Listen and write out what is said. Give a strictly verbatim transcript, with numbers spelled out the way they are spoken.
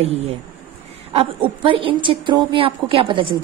रही है। अब ऊपर इन चित्रों में आपको क्या पता चलता?